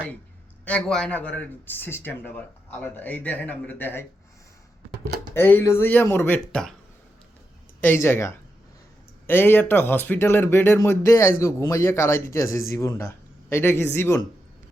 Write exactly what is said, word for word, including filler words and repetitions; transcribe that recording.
এগো আয়না ঘরের সিস্টেমটা আবার আলাদা। এই দেখেন, আমরা দেখাই। এই লো যাইয়া মোর বেডটা, এই জায়গা, এই একটা হসপিটালের বেডের মধ্যে আজকে ঘুমাইয়া কাটাই দিতে আছে জীবনটা। এইটা কি জীবন?